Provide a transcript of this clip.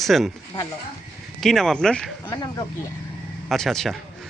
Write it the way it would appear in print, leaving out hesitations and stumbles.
আছেন? ভালো। কি নাম আপনার? আমার নাম রোকিয়া। আচ্ছা আচ্ছা।